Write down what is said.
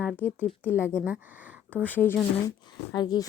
আর কি তৃপ্তি লাগে না। তো সেই জন্যই আর কি।